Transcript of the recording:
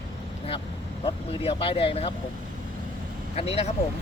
นะครับรถมือเดียวป้ายแดงนะครับผม คันนี้นะครับผม